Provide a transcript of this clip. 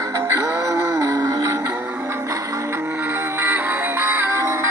Travelers start to see.